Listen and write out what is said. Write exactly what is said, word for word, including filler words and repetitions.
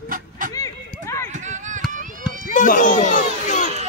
Madonna!